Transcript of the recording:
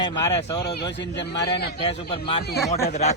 મારે સૌરવ જોશી જેમ મારે ને ફેસ ઉપર માથું મોઢે જ.